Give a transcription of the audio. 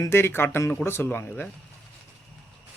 சந்தேரி காட்டன்னு கூட சொல்லுவாங்க இதை.